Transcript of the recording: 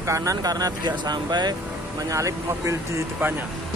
Kanan karena tidak sampai menyalip mobil di depannya.